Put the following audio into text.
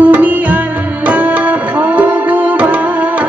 তুমি আল্লাহ ভগবান।